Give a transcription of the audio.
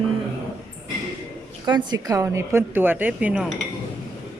ก่อนสิเข้านี่เพิ่นตรวจเด้พี่น้อง